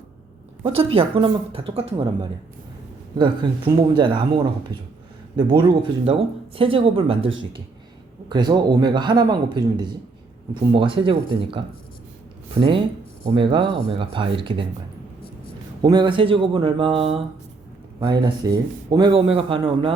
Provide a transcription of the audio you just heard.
어차피 약분하면 다 똑같은 거란 말이야. 그러니까 그 분모 분자 아무거나 곱해줘. 근데 뭐를 곱해준다고? 세제곱을 만들 수 있게. 그래서 오메가 하나만 곱해주면 되지. 분모가 세제곱 되니까 분의 오메가 오메가 바 이렇게 되는 거야. 오메가 세제곱은 얼마? 마이너스 1. 오메가 오메가 바는 얼마?